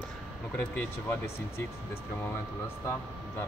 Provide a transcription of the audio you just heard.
Nu cred că e ceva de simțit despre momentul ăsta, dar